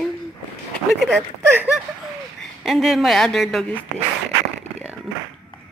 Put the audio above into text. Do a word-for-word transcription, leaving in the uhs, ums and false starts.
Look at that. And then my other dog is there. Yeah.